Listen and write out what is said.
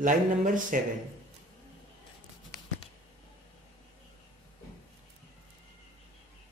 Line number 7.